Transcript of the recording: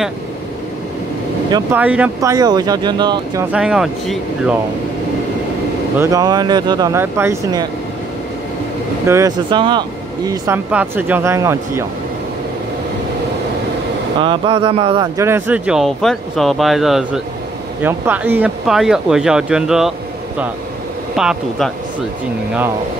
用81.81微笑捐的将三港基隆。我是刚刚列车长的110年6月13号138次将三港基隆。8站8站9点49分，首拍这是用81.81微笑捐的在八堵站4进0号。